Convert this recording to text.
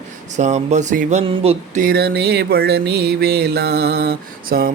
சாம்பசிவன் புத்திரனே பழனி வேலா.